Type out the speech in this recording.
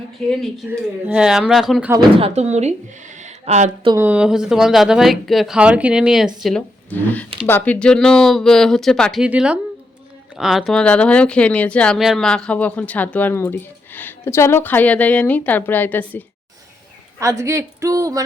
খেয়ে নি, খিদে পেয়ে গেছে। হ্যাঁ, আমরা এখন খাবো ছাতু মুড়ি। আর তো হচ্ছে তোমার দাদাভাই খাবার কিনে নিয়ে এসেছিলো, বাপির জন্য হচ্ছে পাঠিয়ে দিলাম, আর তোমার দাদাভাইও খেয়ে নিয়েছে। আমি আর মা খাবো এখন ছাতু আর মুড়ি। তো চলো খাইয়া দাইয়া নিই, তারপরে আইতাছি। আজকে একটু মানে।